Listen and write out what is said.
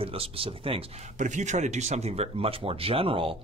At those specific things. But if you try to do something very, much more general,